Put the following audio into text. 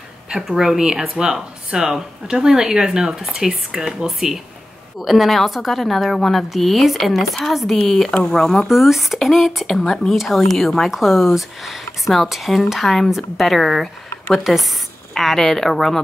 Pepperoni as well. So I'll definitely let you guys know if this tastes good. We'll see. And then I also got another one of these, and this has the Aromaboost in it. And let me tell you, my clothes smell 10 times better with this added aroma.